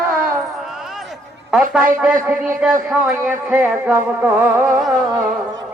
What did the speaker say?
ও তাই দেশ বিদেশ হয়েছে জব্দ।